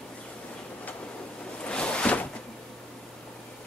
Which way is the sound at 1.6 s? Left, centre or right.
Left.